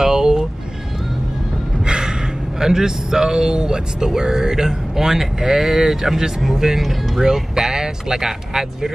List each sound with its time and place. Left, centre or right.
0.0 s vehicle: centre
1.9 s gasp: right
2.6 s speech: centre